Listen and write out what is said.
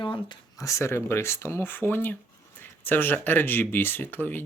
На серебристому фоні. Це вже RGB світлові.